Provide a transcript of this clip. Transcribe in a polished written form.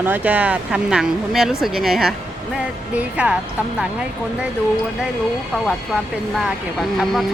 น้อยจะทำหนังคุณแม่รู้สึกยังไงคะ แม่ดีค่ะทำหนังให้คนได้ดูได้รู้ประวัติความเป็นมาเกี่ยวกับคำว่า